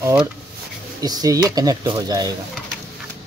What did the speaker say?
और इससे ये कनेक्ट हो जाएगा।